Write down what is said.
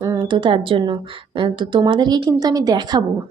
তো তার জন্য তো তোমাদেরকে কিন্তু আমি দেখাবো।